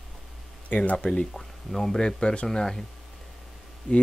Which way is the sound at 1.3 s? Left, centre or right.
Centre.